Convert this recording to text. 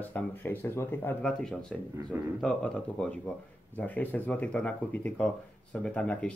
Tam 600 zł, a 2000 zł. To o to tu chodzi, bo za 600 zł to nakupi tylko sobie tam jakieś.